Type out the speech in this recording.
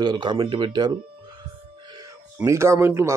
గారు కామెంట్ పెట్టారు. మీ కామెంట్లు నా